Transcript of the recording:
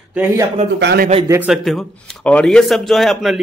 तो यही अपना दुकान है भाई, देख सकते हो। और ये सब जो है अपना।